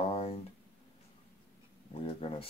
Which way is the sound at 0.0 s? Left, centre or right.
Left.